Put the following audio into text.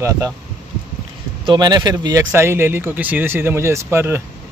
रहा था। तो मैंने फिर VXI ले ली, क्योंकि सीधे सीधे मुझे इस पर।